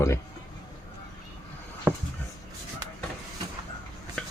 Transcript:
นี่